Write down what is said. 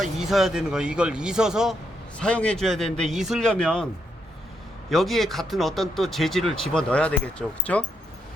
있어야 되는 거예요. 이걸 있어서 사용해 줘야 되는데, 있으려면 여기에 같은 어떤 또 재질을 집어 넣어야 되겠죠. 그쵸?